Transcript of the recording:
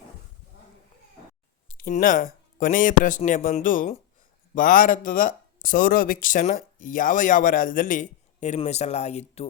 ಇನ್ನು ಕೊನೆಯ ಪ್ರಶ್ನೆ ಬಂದು, ಭಾರತದ ಸೌರ ವೀಕ್ಷಣ ಯಾವ ಯಾವ ರಾಜ್ಯದಲ್ಲಿ ನಿರ್ಮಿಸಲಾಗಿತ್ತು?